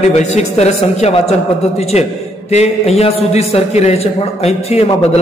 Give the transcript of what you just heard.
વૈશ્વિક સ્તરે સંખ્યા વાંચન પદ્ધતિ છે તે અહીંયા સુધી સરખી રહે છે, પણ અહીંથી એમાં બદલાવ.